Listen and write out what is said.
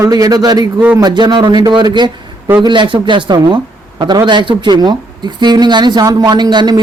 7వ తారీఖు మధ్యాహ్నం 2 వరకే టోకెన్లు యాక్సెప్ట్ చేస్తాము. ఆ తర్వాత యాక్సెప్ట్ చేయము. 6th evening కానీ 7th morning కానీ.